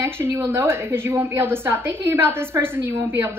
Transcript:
You will know it because you won't be able to stop thinking about this person. You won't be able to